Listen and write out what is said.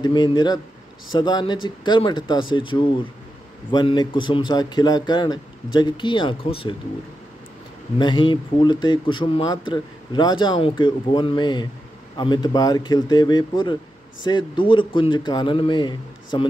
में निरत सदा निज कर्मठता से चूर, वन्य कुसुम सा खिला कर्ण जग की आंखों से दूर। नहीं फूलते कुसुम मात्र राजाओं के उपवन में, अमित बार खिलते वे पुर से दूर कुंज कानन में।